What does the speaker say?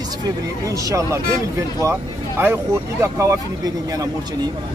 6 février, inchallah, 2023, ay xo i ga kawa fini be ni ɲaana Mauritanie,